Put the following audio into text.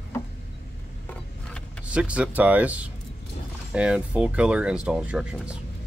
6 zip ties, and full color install instructions.